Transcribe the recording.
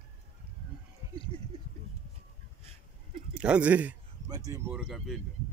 Hanzi Matemba or kapenda.